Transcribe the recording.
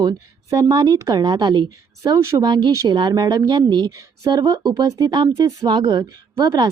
सन्मानित करण्यात आले. सौ शुभांगी शेलार मॅडम यांनी सर्व उपस्थितांचे स्वागत व.